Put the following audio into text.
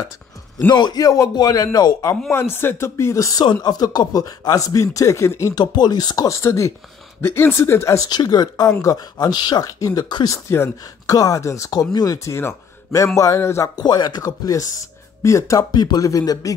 Now, here we're going on now. A man said to be the son of the couple has been taken into police custody. The incident has triggered anger and shock in the Christian Gardens community, you know. Remember, you know, it's a quiet little place. Be a top people living in the big.